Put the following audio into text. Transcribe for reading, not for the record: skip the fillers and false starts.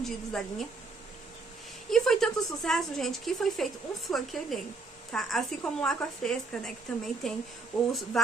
Da linha. E foi tanto sucesso, gente, que foi feito um flanker dele, tá? Assim como o Aqua Fresca, né, que também tem os